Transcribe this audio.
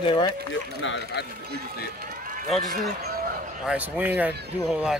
Today, right? Yeah, nah, we just did. Y'all just did? All right, so we ain't got to do a whole lot.